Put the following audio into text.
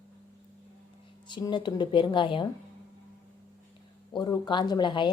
சின்ன துண்டு பெருங்காயம், ஒரு காஞ்ச மிளகாயை.